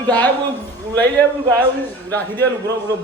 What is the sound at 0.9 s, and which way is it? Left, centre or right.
A man's voice, centre.